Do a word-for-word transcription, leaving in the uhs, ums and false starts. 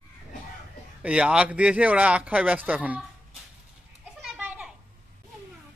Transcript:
এই আখ দিয়েছে, ওরা আখ খায় ব্যস্ত এখন।